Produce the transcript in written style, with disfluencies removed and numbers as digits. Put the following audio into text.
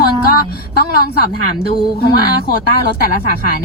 คนก็ต้องลองสอบถามดู เพราะว่าโควต้ารถแต่ละสาขา